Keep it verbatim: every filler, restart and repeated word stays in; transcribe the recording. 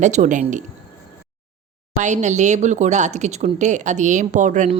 చూడండి. పైన లేబుల్ కూడా అతికించుకుంటే అది ఏం పౌడర్ అని.